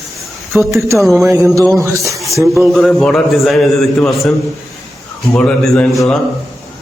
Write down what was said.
প্রত্যেকটা রুমে কিন্তু সিম্পল করে বর্ডার ডিজাইন, যে দেখতে পাচ্ছেন বর্ডার ডিজাইন করা।